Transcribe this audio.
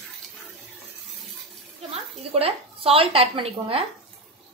கொஞ்சமாக இது கூட சால்ட் ஆட் பண்ணிக்கோங்க.